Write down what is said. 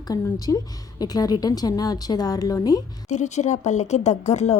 అక్కడ నుంచి ఇట్లా రిటర్న్ చెన్నై వచ్చే దారిలోనే తిరుచిరాపల్లికి దగ్గరలో.